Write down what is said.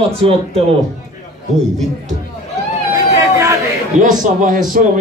Ruotsi-ottelu. Voi vittu. Jossain vaiheessa Suomi.